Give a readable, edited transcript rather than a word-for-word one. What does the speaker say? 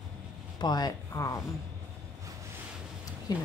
But, you